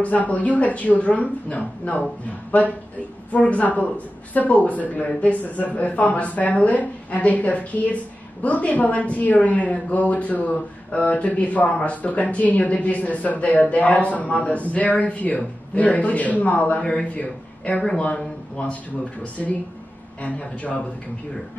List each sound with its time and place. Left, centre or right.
0.0 s speech: left
3.3 s speech: left
16.8 s speech: centre
17.2 s speech: left
20.2 s speech: left